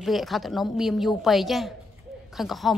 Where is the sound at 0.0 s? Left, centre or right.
Centre.